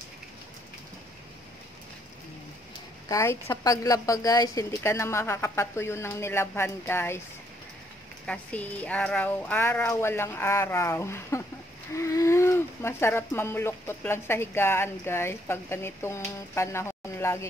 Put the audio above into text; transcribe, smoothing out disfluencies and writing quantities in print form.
Kahit sa paglaba guys, hindi ka na makakapatuyo ng nilabhan guys. Kasi araw-araw walang araw. Masarap mamuluktot lang sa higaan guys. Pag ganitong panahon lagi.